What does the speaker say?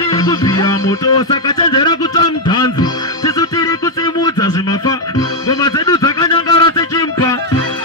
Tiri kubvira moto, saka chenjera kutsva mudhanzi. Tisu tiri kusimudza zvimafa, ngoma dzedu dzakanyangara sechimpa.